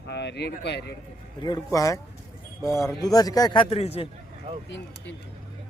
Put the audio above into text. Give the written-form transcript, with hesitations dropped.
हा, रेडको आहे, रेडको. रेडको आहे. बरं, दुधाची काय खात्री हिची? तीन तीन.